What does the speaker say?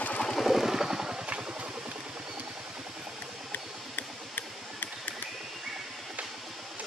(no speech)